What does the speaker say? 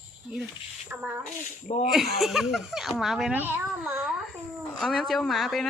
นี่เลย เอามา บ่เอา เอาหมาไปนะ เอาหมา เอาแม่เจ้าหมาไปนะ